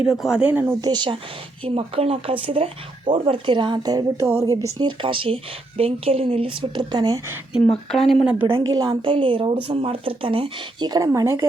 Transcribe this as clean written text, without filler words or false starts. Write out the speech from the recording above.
ಬೇಕು, ಅದೇ ನನ್ನ ಉದ್ದೇಶ. ಈ ಮಕ್ಕಳನ್ನ ಕಳಿಸಿದ್ರೆ ಓಡಿ ಬರ್ತೀರಾ ಅಂತ ಹೇಳ್ಬಿಟ್ಟು ಅವ್ರಿಗೆ ಬಿಸಿನೀರು ಕಾಯಿಸಿ ಬೆಂಕಿಯಲ್ಲಿ ನಿಲ್ಲಿಸ್ಬಿಟ್ಟಿರ್ತಾನೆ. ನಿಮ್ಮ ಮಕ್ಕಳ ನಿಮ್ಮನ್ನು ಬಿಡೋಂಗಿಲ್ಲ ಅಂತ ಇಲ್ಲಿ ರೌಡಿಸಮ್ ಮಾಡ್ತಿರ್ತಾನೆ. ಈ ಕಡೆ ಮನೆಗೆ.